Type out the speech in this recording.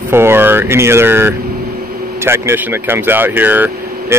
For any other technician that comes out here.